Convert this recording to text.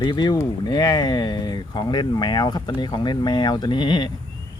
รีวิวเนี่ย ของเล่นแมวครับตอนนี้ของเล่นแมวตัวนี้